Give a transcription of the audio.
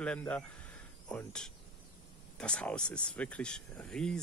Länder. Und das Haus ist wirklich riesig.